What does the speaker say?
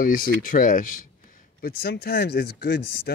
Obviously trash, but sometimes it's good stuff.